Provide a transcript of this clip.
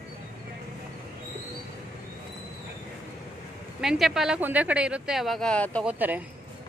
ಮೆಂತ್ಯ ಪಾಲಕ್ ಒಂದೇ ಕಡೆ ಇರುತ್ತೆ, ಅವಾಗ ತಗೋತಾರೆ.